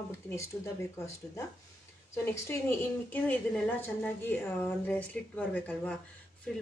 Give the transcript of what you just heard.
ಬಿಡ್ತೀನಿ, ಎಷ್ಟುದ್ದ ಬೇಕೋ ಅಷ್ಟುದ್ದ. So next ಇನ್ನು ಮಿಕ್ಕಿದ್ದು ಇದನ್ನೆಲ್ಲ ಚೆನ್ನಾಗಿ ಅಂದರೆ ಸ್ಲಿಟ್ ಬರಬೇಕಲ್ವಾ, ಫ್ರಿಲ್.